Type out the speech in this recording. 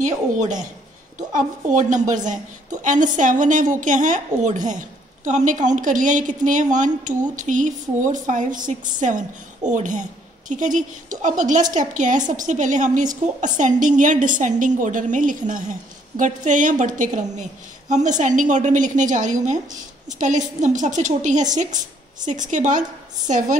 ये ओड है, तो अब ओड नंबर्स हैं, तो N7 है वो क्या है, ओड है। तो हमने काउंट कर लिया ये कितने हैं, 1 2 3 4 5 6 7 ओड हैं। ठीक है जी। तो अब अगला स्टेप क्या है, सबसे पहले हमने इसको असेंडिंग या डिसेंडिंग ऑर्डर में लिखना है, घटते या बढ़ते क्रम में। हम असेंडिंग ऑर्डर में लिखने जा रही हूँ मैं। पहले सबसे छोटी है 6, 6 के बाद 7।